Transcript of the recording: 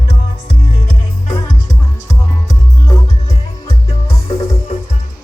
ดอกสีแดงน่าชวนชม ลมแรงมาดมทั่วทั้ง